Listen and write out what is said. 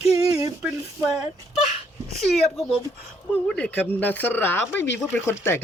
ที่เป็นแฟนปะเชียบครับผมมูเด็กคำนาสราไม่มีผู้เป็นคนแต่ง